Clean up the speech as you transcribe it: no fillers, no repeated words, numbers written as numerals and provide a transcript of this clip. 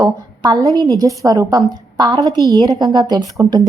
పల్లవి నిజస్వరూపం పార్వతి ఏ రకంగా తెలుసుకుంటుంది?